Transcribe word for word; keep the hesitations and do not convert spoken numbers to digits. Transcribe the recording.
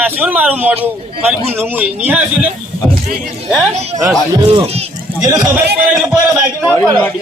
શું મારું મોઢું, મારી બુન હું નિહાળ છું લે. હે, જેને ખબર પડે એને પડે, બાકી ના પડે.